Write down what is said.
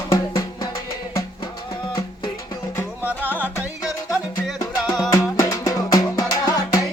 Dengue దోమరా tiger దాని పేరురా.